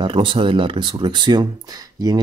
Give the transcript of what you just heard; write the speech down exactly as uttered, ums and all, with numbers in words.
Rosa de la Resurrección, y en